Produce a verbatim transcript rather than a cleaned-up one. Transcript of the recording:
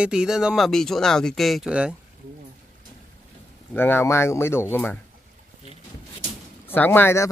Tí nữa nó mà bị chỗ nào thì kê chỗ đấy. Là ngào mai cũng mới đổ cơ mà. Sáng mai đã.